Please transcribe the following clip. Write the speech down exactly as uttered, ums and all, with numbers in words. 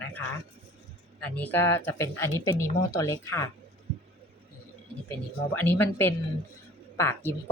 นะคะ อันนี้ก็จะเป็นอันนี้เป็นนีโม่ตัวเล็กค่ะ อันนี้เป็นนีโม่อันนี้มันเป็น ปากยิ้ม